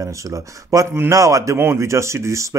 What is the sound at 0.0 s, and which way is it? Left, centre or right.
Speech, right.